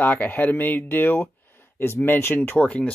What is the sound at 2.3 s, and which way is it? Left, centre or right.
Speech, centre.